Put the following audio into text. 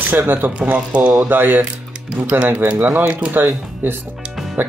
Potrzebne, to podaję dwutlenek węgla. No i tutaj jest taki.